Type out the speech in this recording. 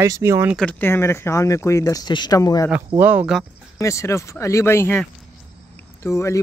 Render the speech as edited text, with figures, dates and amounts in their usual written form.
Lights भी on करते हैं, मेरे ख्याल में कोई इधर सिस्टम वगैरह हुआ होगा। में सिर्फ अली भाई हैं, तो अली।